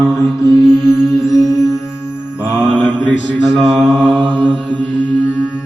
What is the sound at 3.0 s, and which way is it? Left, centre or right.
Mantra, centre.